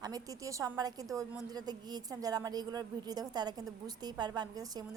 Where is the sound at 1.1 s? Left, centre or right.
Centre.